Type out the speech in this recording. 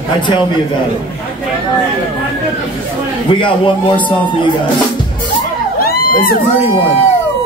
I tell me about it. We got one more song for you guys. It's a pretty one.